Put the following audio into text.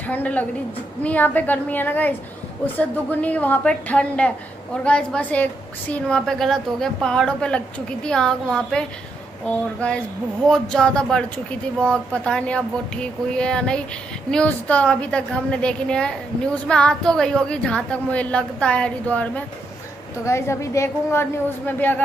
ठंड लग रही, जितनी यहाँ पे गर्मी है ना गाइस उससे दुगुनी वहाँ पे ठंड है। और गाइस बस एक सीन वहाँ पे गलत हो गया, पहाड़ों पे लग चुकी थी आग वहाँ पे, और गाइस बहुत ज़्यादा बढ़ चुकी थी वो आग, पता नहीं अब वो ठीक हुई है या नहीं। न्यूज़ तो अभी तक हमने देखी नहीं है, न्यूज़ में आ तो गई होगी जहाँ तक मुझे लगता है हरिद्वार में। तो गाइस अभी देखूँगा न्यूज़ में भी अगर।